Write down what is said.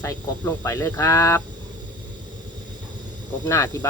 ใส่กบลงไปเลยครับ กบหน้าที่